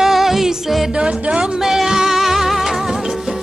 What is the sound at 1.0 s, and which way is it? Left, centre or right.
Music, right.